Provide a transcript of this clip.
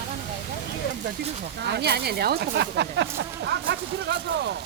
아니, 내가 혼자 찍을래. 아, 같이 들어가서.